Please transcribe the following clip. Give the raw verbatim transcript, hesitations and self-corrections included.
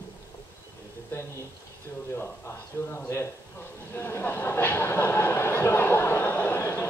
えー、絶対に必要では、あ、必要なので。